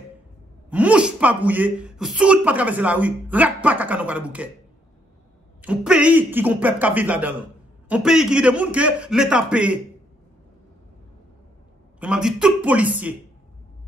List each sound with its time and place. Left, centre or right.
0.7 s speech: centre
5.6 s speech: centre
12.0 s speech: centre